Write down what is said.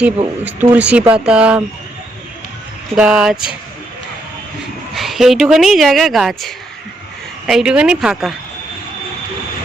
তুলসী পাতা গাছ, এইটুখানি জায়গা গাছ, এইটুখানি ফাঁকা।